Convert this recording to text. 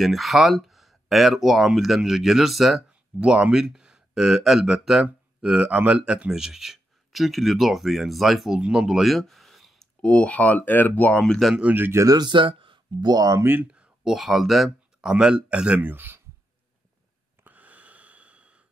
Yani hal eğer o amilden önce gelirse bu amil elbette amel etmeyecek. Çünkü lidu'fi, yani zayıf olduğundan dolayı o hal eğer bu amilden önce gelirse bu amil o halde amel edemiyor.